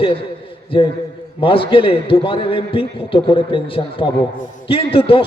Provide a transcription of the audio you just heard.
যে মাস গেলে দুবারের এমপি কত করে পেনশন পাবো, কিন্তু 10।